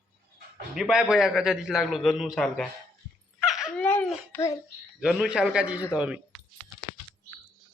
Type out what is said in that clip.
मी पाय भया कशा दिस लागलो गणू सारखा, गणू सारखा दिसत आहो मी.